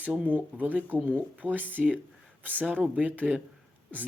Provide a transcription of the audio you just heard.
Цьому великому пості все робити з